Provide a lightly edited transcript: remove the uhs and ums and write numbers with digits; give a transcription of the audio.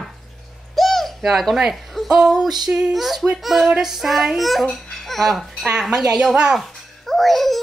Rồi con nói: "Oh, she's sweet but a psycho." À, mang giày vô phải không?